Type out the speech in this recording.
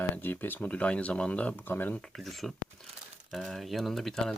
GPS modülü aynı zamanda bu kameranın tutucusu. Yanında bir tane